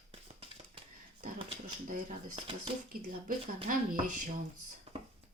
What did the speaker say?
Tarot, proszę, daj radę, wskazówki dla byka na miesiąc.